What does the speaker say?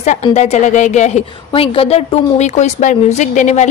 ऐसा अंदाजा लगाया गया है। वहीं गदर 2 मूवी को इस बार म्यूजिक देने वाले।